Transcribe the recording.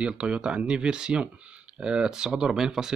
ديال تويوتا. عندي version 49.